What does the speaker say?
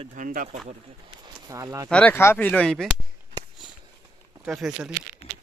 झंडा पकड़ के साला। अरे खा पी लो यहीं पे। तो फिर चलिए।